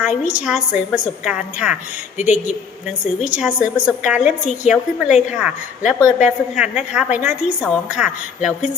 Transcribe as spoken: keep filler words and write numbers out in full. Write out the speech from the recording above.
วิชาเสริมประสบการณ์ค่ะ เด็กๆหยิบหนังสือวิชาเสริมประสบการณ์เล่มสีเขียวขึ้นมาเลยค่ะ และเปิดแบบฝึกหัดนะคะไปหน้าที่ สอง ค่ะ เราขึ้น